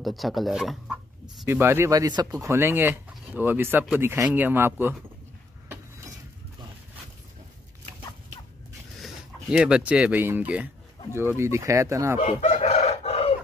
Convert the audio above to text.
अच्छा कलर है। अभी बारी बारी सबको खोलेंगे तो अभी सबको दिखाएंगे हम आपको। ये बच्चे हैं भाई इनके, जो अभी दिखाया था ना आपको।